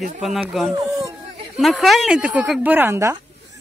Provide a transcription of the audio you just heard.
По ногам. Нахальный такой, как баран, да?